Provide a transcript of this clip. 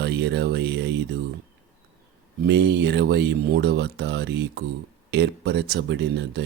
25 మే 23వ తారీఖు ఏర్పరచబడిన.